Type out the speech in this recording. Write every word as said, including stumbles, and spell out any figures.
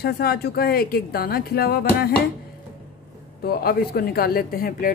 अच्छा सा आ चुका है, एक एक दाना खिला हुआ बना है। तो अब इसको निकाल लेते हैं प्लेट।